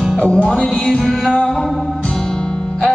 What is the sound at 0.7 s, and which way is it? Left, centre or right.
Music, left.